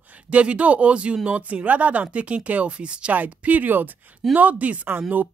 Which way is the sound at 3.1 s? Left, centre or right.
Right.